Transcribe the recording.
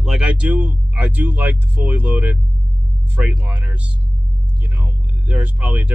Like I do like the fully loaded Freightliners. You know, there's probably a